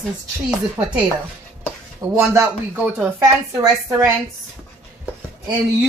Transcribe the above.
This is cheesy potato, the one that we go to the fancy restaurants in